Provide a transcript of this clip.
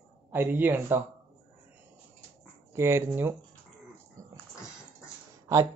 അരിയാണ് കേട്ടോ. ഒക്കെ അരിഞ്ഞു.